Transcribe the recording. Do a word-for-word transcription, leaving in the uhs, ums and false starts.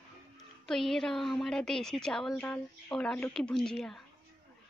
तो ये रहा हमारा देसी चावल दाल और आलू की भुंजिया।